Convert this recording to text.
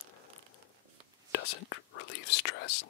Doesn't relieve stress.